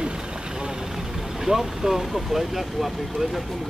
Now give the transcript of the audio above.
Joto wngkha kwlaijak, watwi kwlaijak, kunu.